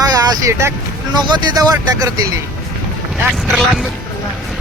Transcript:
अशी ट्रॅक्टर नको तिथं वरट्या करतील ट्रॅक्टरला. मिक्टरला.